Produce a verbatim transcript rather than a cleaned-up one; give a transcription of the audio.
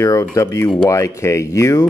W Y K U.